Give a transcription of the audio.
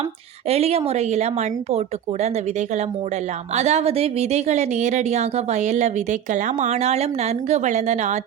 எளிய முறையில் மண் போட்டு கூட அந்த விதைகளை மூடலாம். அதாவது விதைகளை நேரடியாக வயலில் விதைக்கலாம். ஆனாலும் நன்கு வளர்ந்த நாற்று.